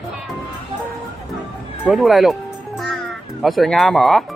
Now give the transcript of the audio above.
ตัวดูอะไรลูก เอาสวยงามเหรอ?